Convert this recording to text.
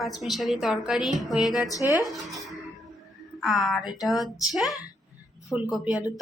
পাঁচমিশালি তরকারি হয়ে গেছে। আর এটা হচ্ছে ফুলকপি আলুর।